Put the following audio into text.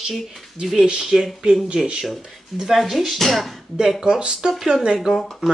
250. 20 deko stopionego.